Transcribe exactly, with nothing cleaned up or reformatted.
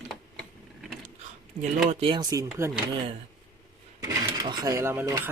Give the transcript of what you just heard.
Yellow จะแย่งซีนเพื่อนอยู่ด้วยนะโอเค เรามาดู